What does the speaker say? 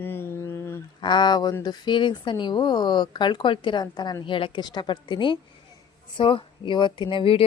ಆ ಒಂದು ಫೀಲಿಂಗ್ಸ್ನ ನೀವು ಕಳ್ಕೊಳ್ತೀರಾ ಅಂತ ನಾನು ಹೇಳೋಕ್ಕೆ ಇಷ್ಟಪಡ್ತೀನಿ. ಸೊ ಇವತ್ತಿನ ವಿಡಿಯೋ.